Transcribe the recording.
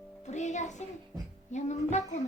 Buraya gelsene. Yanımda konuş.